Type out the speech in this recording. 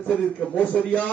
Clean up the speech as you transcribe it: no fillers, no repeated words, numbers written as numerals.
இருக்க மோசடியா.